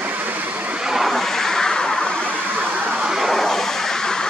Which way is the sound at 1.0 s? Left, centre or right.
Centre.